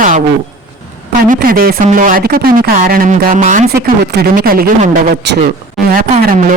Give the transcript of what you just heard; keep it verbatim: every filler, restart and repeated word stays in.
రావు. పని ప్రదేశంలో అధిక పని కారణంగా మానసిక ఒత్తిడిని కలిగి ఉండవచ్చు. వ్యాపారంలో.